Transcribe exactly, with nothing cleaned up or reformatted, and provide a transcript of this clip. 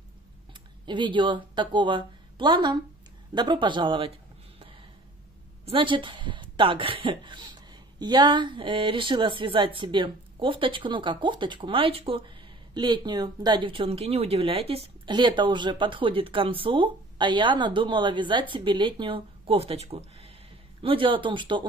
Видео такого плана. Добро пожаловать! Значит, так, я решила связать себе кофточку, ну как кофточку, маечку летнюю. Да, девчонки, не удивляйтесь, лето уже подходит к концу, а я надумала вязать себе летнюю кофточку. Но дело в том, что